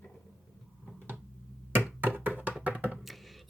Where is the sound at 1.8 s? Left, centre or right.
Right.